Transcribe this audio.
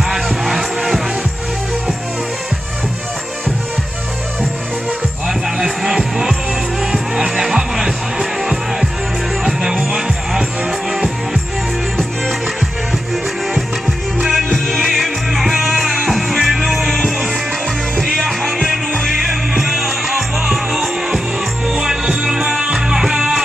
عاش عاش. ورد على أسنان فوق، ورد حبرش، ورد أبو مكة. عاش. اللي معاه فلوس يحضن ويملى أباطه، والما معاه.